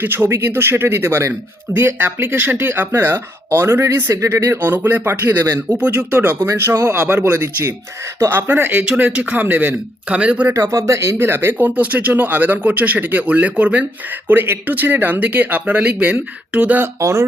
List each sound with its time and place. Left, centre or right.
0.0 s speech: right
6.6 s speech: right
8.2 s speech: right
10.5 s speech: right
17.0 s speech: right